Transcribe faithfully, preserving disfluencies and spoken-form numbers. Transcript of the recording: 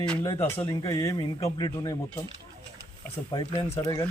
ఇండ్లు అయితే అసలు ఇంకా ఏం ఇన్కంప్లీట్ ఉన్నాయి మొత్తం. అసలు పైప్ లైన్ సరే కానీ.